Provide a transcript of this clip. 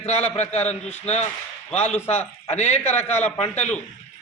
యంత్రాల ప్రకారం చూసినా వాళ్ళు అనేక రకాల పంటలు.